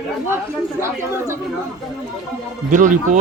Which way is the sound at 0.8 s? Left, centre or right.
Centre.